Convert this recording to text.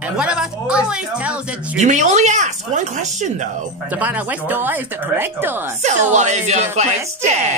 And one of us always tells the truth. You may only ask one question, though. To find out which door is the correct door. So what is your question?